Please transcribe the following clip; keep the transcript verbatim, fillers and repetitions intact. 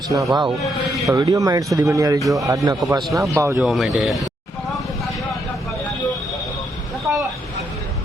ભાવ. તો વિડીયોમાં એન્ડ સુધી બન્યા રહીજો આજના કપાસના ભાવ જોવા માટે.